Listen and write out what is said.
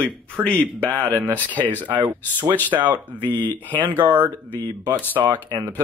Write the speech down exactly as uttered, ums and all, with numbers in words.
Pretty bad in this case. I switched out the handguard, the buttstock, and the